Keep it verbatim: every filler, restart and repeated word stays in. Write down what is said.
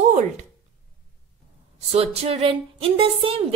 Cold. So children, in the same way,